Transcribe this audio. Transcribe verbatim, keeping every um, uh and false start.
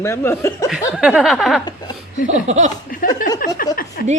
แม่เลย ดี.